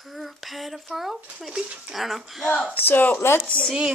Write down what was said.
Herpetofauna, maybe? I don't know. No. So let's see.